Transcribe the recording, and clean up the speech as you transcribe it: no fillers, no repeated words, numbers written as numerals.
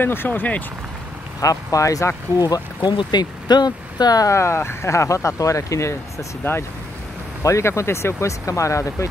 No chão, gente. Rapaz, a curva, como tem tanta rotatória aqui nessa cidade. Olha o que aconteceu com esse camarada, coitado.